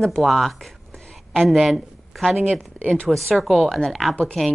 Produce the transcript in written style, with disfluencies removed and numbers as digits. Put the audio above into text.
The block and then cutting it into a circle and then appliquing